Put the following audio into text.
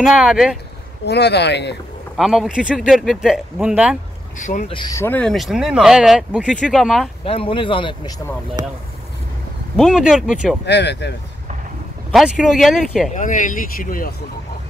Ne abi? Ona da aynı. Ama bu küçük 4 metre bundan. Şunu demiştin değil mi abla? Evet, bu küçük ama. Ben bunu zannetmiştim abla ya. Bu mu 4,5? Evet. Kaç kilo gelir ki? Yani 50 kilo yakın.